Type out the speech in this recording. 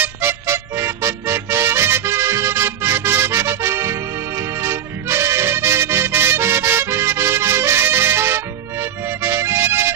(no speech)